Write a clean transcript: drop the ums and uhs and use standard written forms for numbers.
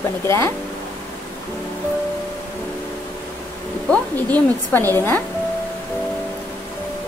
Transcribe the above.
பண்ணிக்கிறேன். இப்போ இதையும் மிக்ஸ் பண்ணிடுங்க.